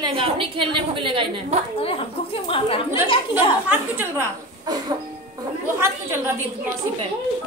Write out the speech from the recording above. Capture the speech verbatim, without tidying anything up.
मिलेगा, अब नहीं खेलने को मिलेगा इन्हें। अरे हमको क्यों मार रहा है? हमने क्या किया? हाथ क्यों चल रहा? वो हाथ क्यों चल रहा दीप मौसी पे?